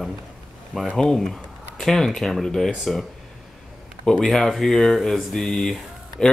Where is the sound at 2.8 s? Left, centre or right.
Centre.